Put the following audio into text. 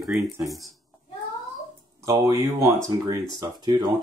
Green things. No. Oh, you want some green stuff too, don't